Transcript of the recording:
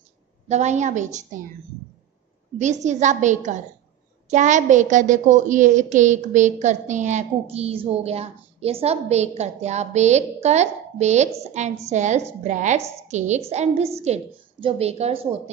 दवाइयाँ बेचते हैं। This is a baker. क्या है बेकर? देखो ये केक बेक करते हैं, कुकीज़ हो गया, ये सब बेक करते हैं। Baker bakes and sells breads, cakes and biscuit. जो बेकर्स होते